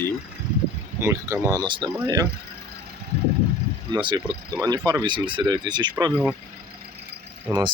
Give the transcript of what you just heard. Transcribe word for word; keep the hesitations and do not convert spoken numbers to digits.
Мультикерма у нас немає. У нас є протитуманні фари, вісімдесят дев'ять тисяч пробігу. У нас